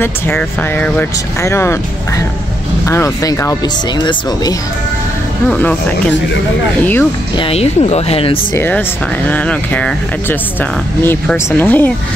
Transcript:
The Terrifier, which I don't think I'll be seeing this movie. I don't know if I can. You can go ahead and see it. That's fine. I don't care. I just, me personally.